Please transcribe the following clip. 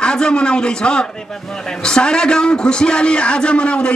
आज मनाउँदैछ, सारा गाउँ खुसियाली आज मनाउँदैछ।